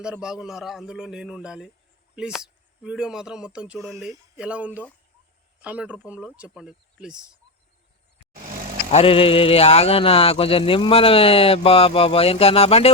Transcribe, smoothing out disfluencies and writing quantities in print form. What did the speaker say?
అందరు బాగున్నారా? అందులో నేను ఉండాలి. ప్లీజ్ వీడియో మాత్రం మొత్తం చూడండి. ఎలా ఉందో కామెంట్ రూపంలో చెప్పండి ప్లీజ్. అరే రే రే రే, ఆగనా కొంచెం నిమ్మలమే బాబా. ఇంకా నా బండి.